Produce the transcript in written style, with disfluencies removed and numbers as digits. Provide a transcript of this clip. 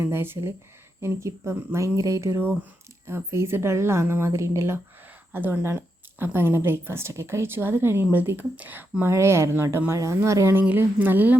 എന്താ വെച്ചാൽ എനിക്കിപ്പം ഭയങ്കരമായിട്ടൊരു ഫേസ് ഡള്ളാകുന്ന മാതിരി ഉണ്ടല്ലോ, അതുകൊണ്ടാണ്. അപ്പം അങ്ങനെ ബ്രേക്ക്ഫാസ്റ്റൊക്കെ കഴിച്ചു. അത് കഴിയുമ്പോഴത്തേക്കും മഴയായിരുന്നു കേട്ടോ. മഴ എന്ന് പറയുകയാണെങ്കിൽ നല്ല